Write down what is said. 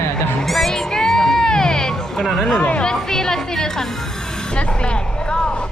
Very good. ขนาดนั้นเลยเหรอ Let's see, let's see this one. Let's see.